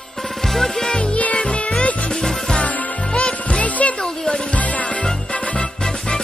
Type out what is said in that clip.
Bugün 23 Nisan, hep neşe doluyor insan.